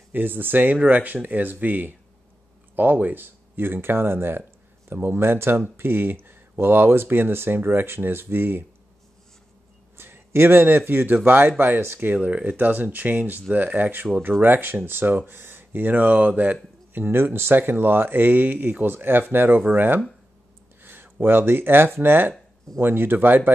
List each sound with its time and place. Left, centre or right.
0.1 s speech: right
9.9 s a sound: right
10.9 s speech: right
12.2 s speech: right
16.9 s speech: right